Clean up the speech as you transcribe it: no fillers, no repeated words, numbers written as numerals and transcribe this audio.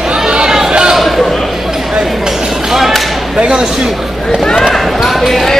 Hey, bang on the shoe.